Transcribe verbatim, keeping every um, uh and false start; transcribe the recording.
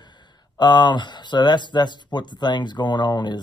Um, so that's, that's what the thing's going on is.